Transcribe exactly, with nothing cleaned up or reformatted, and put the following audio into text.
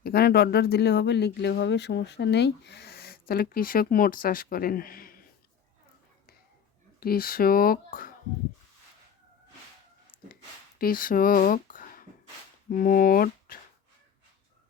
এখানে dot dot দিলে হবে, লিখলে হবে, সমস্যা নেই। তাহলে কৃষক মোট চাষ করেন, কৃষক কৃষক মোট।